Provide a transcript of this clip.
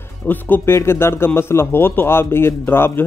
उसको पेट के दर्द का मसला हो तो आप ये ड्रॉप जो